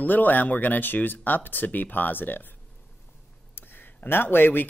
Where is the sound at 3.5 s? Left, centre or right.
Left.